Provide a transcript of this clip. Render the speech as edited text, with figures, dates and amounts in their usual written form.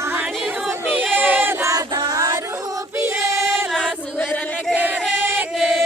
पानी पिएला दारू पिएला सुअर लेके।